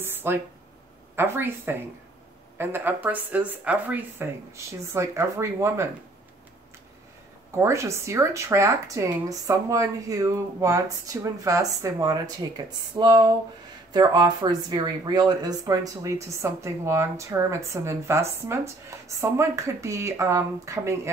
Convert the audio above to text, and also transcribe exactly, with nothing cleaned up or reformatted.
Like everything. And the Empress is everything. She's like every woman. Gorgeous. You're attracting someone who wants to invest. They want to take it slow. Their offer is very real. It is going to lead to something long-term. It's an investment. Someone could be um, coming in.